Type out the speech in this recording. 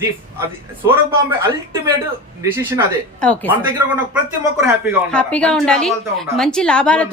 అది Surat Bombay ultimate decision అదే. మన దగ్గర ఉన్న ప్రతి ఒక్కరు హ్యాపీగా ఉండాలి. హ్యాపీగా ఉండాలి, మంచి లాభాలతో.